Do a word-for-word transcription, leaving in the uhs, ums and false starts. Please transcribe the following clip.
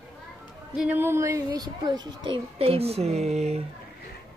Hindi naman maingay si Precious time time. Kasi.